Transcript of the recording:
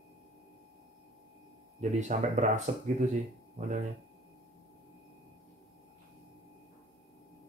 Jadi sampai berasap gitu sih modelnya.